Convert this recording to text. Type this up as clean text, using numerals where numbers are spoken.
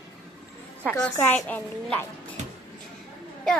Subscribe and like.